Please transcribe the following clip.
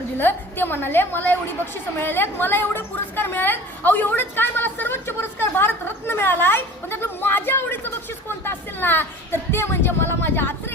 दिलं. ते म्हणाले, मला एवढी बक्षिसं मिळाली, मला एवढे पुरस्कार मिळाले, अहो एवढंच काय, मला सर्वोच्च पुरस्कार भारतरत्न मिळालाय, पण त्यातलं माझ्या आवडीचं बक्षीस कोणतं असेल ना, तर ते म्हणजे मला माझ्या आचरे.